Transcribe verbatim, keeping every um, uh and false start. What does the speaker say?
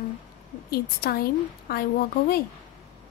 It's time I walk away.